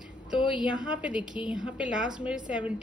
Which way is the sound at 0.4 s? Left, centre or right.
Centre.